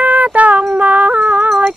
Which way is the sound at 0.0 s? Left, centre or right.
Right.